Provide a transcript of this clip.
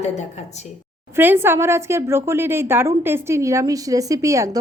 দেখাচ্ছি। ফ্রেন্ডস, আমার আজকের ব্রোকলির এই দারুণ টেস্টি নিরামিষ রেসিপি একদম।